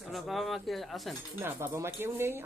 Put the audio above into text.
আপনার বাবা মা কি আছেন? না, বাবা মা কেউ নেই।